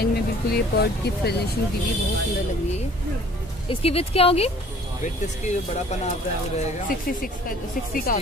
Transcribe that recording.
इनमें बिल्कुल ये पर्ल की फिनिशिंग दी हुई बहुत सुंदर लग रही है। इसकी विड्थ क्या होगी? विड्थ इसकी जो बड़ा पना आता है वो रहेगा 66 का, 60 का।